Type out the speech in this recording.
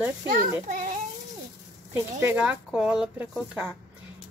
Né, filha? Não, peraí. Tem que pegar a cola pra colocar.